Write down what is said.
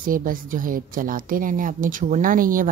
बस जो है चलाते रहना है, आपने छोड़ना नहीं है।